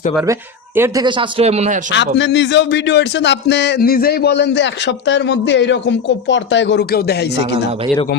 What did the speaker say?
পারবে। এর থেকে সাশ্রয় মনে হয় আর সম্ভব। আপনি নিজেও ভিডিও করছেন, আপনি নিজেই বলেন যে এক সপ্তাহের মধ্যে এইরকম পর্তায় গরু কেউ দেখাইছে কিনা। না, না, ভাই, এরকম।